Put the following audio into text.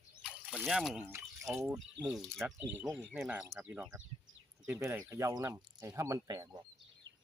มันย่ำเอาหมูดักกุ้งลงในน้ำครับพี่น้องครับ เป็นไปได้เขย่าน้ำให้ห้ามันแตกออก